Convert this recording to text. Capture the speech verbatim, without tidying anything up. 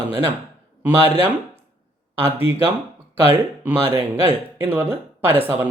മരം അധികം കൾ മരങ്ങൾ എന്ന് പറഞ്ഞ് പരസവർണ്ണ.